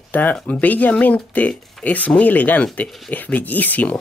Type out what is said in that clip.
Está bellamente, es muy elegante, es bellísimo.